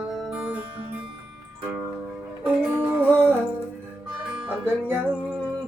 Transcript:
Uha, ang kanyang.